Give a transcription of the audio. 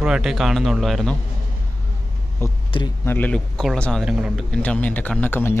ആയിട്ടേ കാണുന്നുള്ളായിരുന്നു. ഒത്തിരി നല്ല ലുക്കുള്ള സാധനങ്ങളുണ്ട്. എന്റെ അമ്മ, എന്റെ കണ്ണൊക്കെ മഞ്ഞ.